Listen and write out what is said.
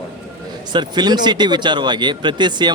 Sir, film city ವಿಚಾರವಾಗಿ ಪ್ರತಿ CM.